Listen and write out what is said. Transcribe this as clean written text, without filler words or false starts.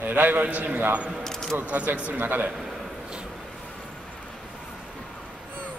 ライバルチームがすごく活躍する中で。